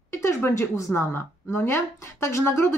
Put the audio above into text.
I też będzie uznana, no nie? Także nagrody.